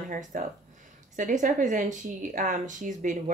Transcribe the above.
herself. So this represents she's been